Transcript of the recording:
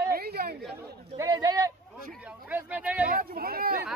नहीं जाएंगे। चलिए जाइए, प्रेस में जाइए।